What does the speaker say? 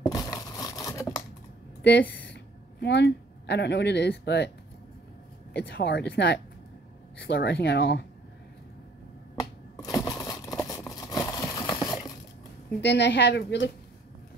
This one, I don't know what it is, but it's hard. It's not slow rising at all. Then I have a really